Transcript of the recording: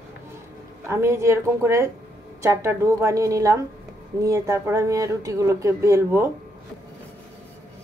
আমি এই যে এরকম করে চারটা ডো বানিয়ে নিলাম, নিয়ে তারপর আমি রুটিগুলোকে বেলবো।